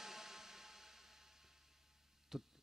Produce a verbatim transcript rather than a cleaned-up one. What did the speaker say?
तो।